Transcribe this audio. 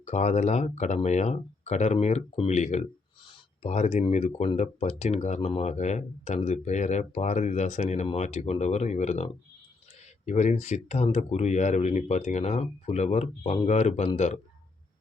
காதலா கடமையா, கடற்மேற் குமிழிகள். பாரதியின் மீது கொண்ட பற்றின் காரணமாக தனது பெயரை பாரதிதாசன் என மாற்றிக்கொண்டவர் இவர்தான். இவரின் சித்தாந்த குரு யார் அப்படின்னு பார்த்தீங்கன்னா புலவர் பங்காரு பந்தர்.